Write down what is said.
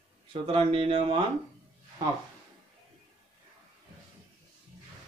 সুতরাং নির্ণয় মান হাফ।